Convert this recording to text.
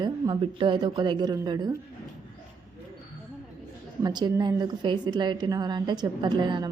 మా బిట్టు అయితే ఒక దగ్గర ఉండడు. మా చిన్న ఎందుకు ఫేస్ ఇట్లా పెట్టినవారు అంటే చెప్పట్లేదు.